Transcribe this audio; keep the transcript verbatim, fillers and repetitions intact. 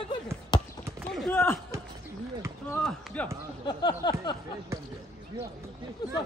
بیا.